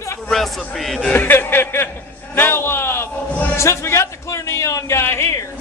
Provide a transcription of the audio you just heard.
The recipe, dude. Now, since we got the clear neon guy here,